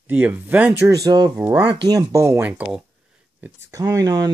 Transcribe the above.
The Adventures of Rocky and Bullwinkle. It's coming on.